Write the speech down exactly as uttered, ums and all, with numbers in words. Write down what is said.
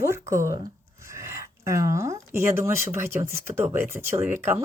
Уборку. А, я думаю, що багатьом це сподобається чоловікам.